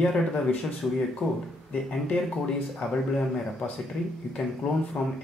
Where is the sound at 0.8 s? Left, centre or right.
Centre.